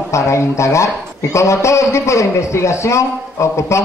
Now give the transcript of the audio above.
Para indagar. Y como todo tipo de investigación, ocupamos.